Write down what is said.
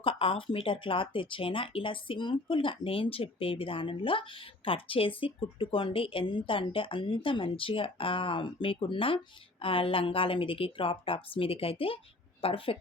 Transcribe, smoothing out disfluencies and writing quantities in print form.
ఒక half metre cloth తెచ్చైనా ఇలా సింపుల్గా నేను చెప్పే విధానంలో కట్ చేసి కుట్టుకోండి. ఎంత అంటే అంత మంచిగా మీకున్న లంగాల మీదకి, క్రాప్ టాప్స్ మీదకి అయితే పర్ఫెక్ట్.